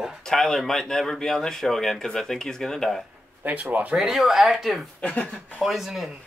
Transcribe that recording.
Tyler might never be on this show again because I think he's gonna die. Thanks for watching. Radioactive poisoning.